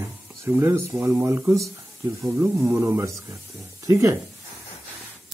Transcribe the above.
Similar small molecules जिनको हम लोग मोनोमर्स कहते हैं, ठीक है।